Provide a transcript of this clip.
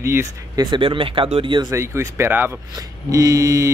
Recebendo mercadorias aí que eu esperava. E.